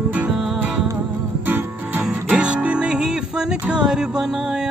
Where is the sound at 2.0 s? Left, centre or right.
Centre.